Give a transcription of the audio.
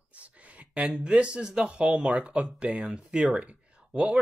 And this is the hallmark of band theory. What we're